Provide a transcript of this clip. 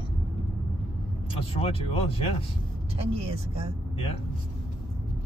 That's right, it was, yes. 10 years ago. Yeah.